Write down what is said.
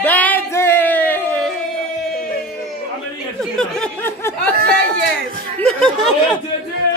Birthday! How many years you dey now? 100 years. Oh, dede.